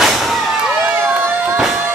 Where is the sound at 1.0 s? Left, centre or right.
Right.